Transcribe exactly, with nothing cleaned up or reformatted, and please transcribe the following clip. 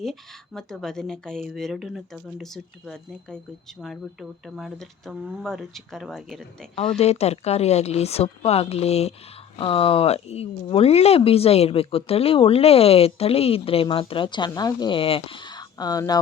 ಮತ್ತು ಬದನೆಕಾಯಿ ಇವೆರಡನ್ನೂ ತಗೊಂಡು ಸುಟ್ಟು ಬದನೆಕಾಯಿ ಗೊಜ್ಜು ಮಾಡಿಬಿಟ್ಟು ಊಟ ಮಾಡಿದ್ರೆ ತುಂಬ ರುಚಿಕರವಾಗಿರುತ್ತೆ. ಯಾವುದೇ ತರಕಾರಿ ಆಗಲಿ, ಸೊಪ್ಪಾಗಲಿ, ಈ ಒಳ್ಳೆಯ ಬೀಜ ಇರಬೇಕು. ತಳಿ ಒಳ್ಳೆಯ ತಳಿ ಇದ್ದರೆ ಮಾತ್ರ ಚೆನ್ನಾಗೇ ನಾವು.